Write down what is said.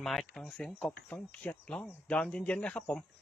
ไม้ฟังเสียงกบฟังเขียดร้องยามเย็นๆนะครับผม